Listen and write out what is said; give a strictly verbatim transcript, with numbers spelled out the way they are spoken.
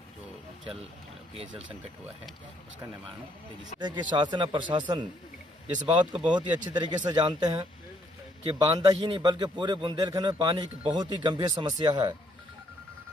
जो जल पेयजल संकट हुआ है उसका निवारण तेजी से। कि शासन और प्रशासन इस बात को बहुत ही अच्छी तरीके से जानते हैं कि बांदा ही नहीं बल्कि पूरे बुंदेलखंड में पानी की बहुत ही गंभीर समस्या है।